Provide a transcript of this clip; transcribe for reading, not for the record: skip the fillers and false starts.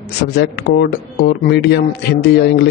Subject code और medium Hindi या English.